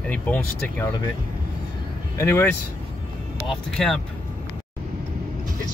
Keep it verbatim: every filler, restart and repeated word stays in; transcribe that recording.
Any bones sticking out of it. Anyways, off to camp. It's